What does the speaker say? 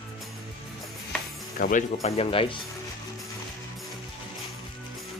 Kabelnya cukup panjang guys.